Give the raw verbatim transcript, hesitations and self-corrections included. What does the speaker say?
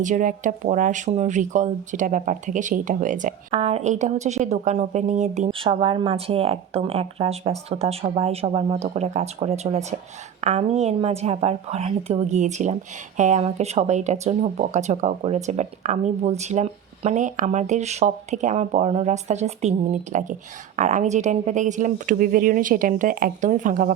নিজেরও একটা পড়াশুনোর রিকল যেটা ব্যাপার থাকে সেইটা হয়ে যায়। আর এইটা হচ্ছে সেই দোকান ওপেনিংয়ের দিন, সবার মাঝে একদম একরাশ ব্যস্ততা, সবাই সবার মতো করে কাজ করে চলেছে। আমি এর মাঝে আবার পড়ানোতেও গিয়েছিলাম। হ্যাঁ, আমাকে সবাই এটার জন্য বকাঝকাও করেছে, বাট আমি বলছিলাম মানে আমাদের সব থেকে আমার পড়ানোর রাস্তা জাস্ট তিন মিনিট লাগে। আর আমি যে টাইমটাতে গেছিলাম, two be very honest, সেই টাইমটা একদমই ফাঁকা।